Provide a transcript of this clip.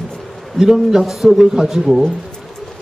이런 약속을 가지고.